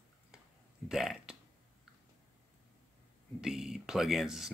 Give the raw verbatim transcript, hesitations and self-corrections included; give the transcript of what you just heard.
that the plugins is